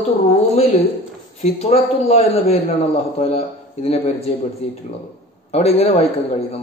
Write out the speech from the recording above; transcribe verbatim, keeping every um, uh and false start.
റൂമിൽ ഫിത്റത്തുള്ള എന്ന പേരിലാണ് അല്ലാഹു തആല ഇതിനെ പരിചയപ്പെടുത്തിയിട്ടുള്ളത്. അവിടെ ഇങ്ങനെ വായിക്കാൻ കഴിയും.